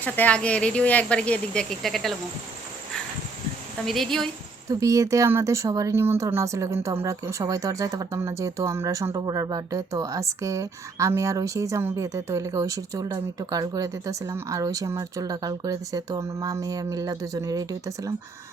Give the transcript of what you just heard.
সাথে আগে রেডি হয়ে একবার গিয়ে দিক দিয়ে কেকটা কেটে নেবো। তো আমি রেডি হই। তো বিয়েতে আমাদের সবারই নিমন্ত্রণ আছিল, কিন্তু আমরা সবাই তো আর যাইতে পারতাম না, যেহেতু আমরা সন্টপুরার বার্থডে। তো আজকে আমি আর ঐশী যাবো বিয়েতে। তো এলাকা ঐশীর চুলটা আমি একটু কার্ল করে দিতেছিলাম, আর ঐশী আমার চুলটা কার্ল করে দিছে। তো আমরা মা মেয়ে মিল্লা দুজনে রেডি হইতেছিলাম।